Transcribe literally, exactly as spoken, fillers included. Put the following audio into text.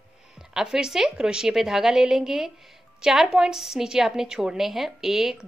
अब फिर से क्रोशिए पे धागा ले लेंगे, चार पॉइंट्स नीचे आपने छोड़ने हैं, एक।